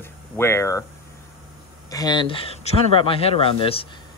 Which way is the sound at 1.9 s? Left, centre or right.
Centre.